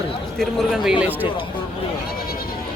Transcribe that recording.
Thirumurugan real estate.